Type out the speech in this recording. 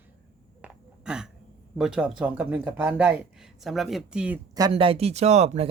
อ่ะบ่ชอบ2กับ1กับพานได้สำหรับ FT ท่านใดที่ชอบนะ